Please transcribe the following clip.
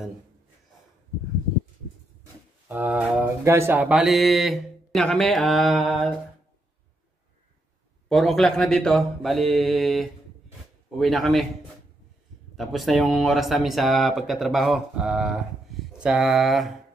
Guys, bali na kami, 4 o'clock na dito. Bali uwi na kami. Tapos na yung oras namin sa pagtatrabaho. Sa